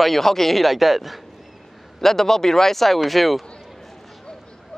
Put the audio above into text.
You, how can you hit like that? Let the ball be right side with you.